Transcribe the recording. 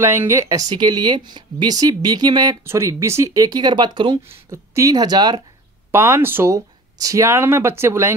बुलाएंगे एससी के लिए। बीसीबी की मैं सॉरी बीसीए की अगर बात करूं तो 3596 बच्चे बुलाएंगे।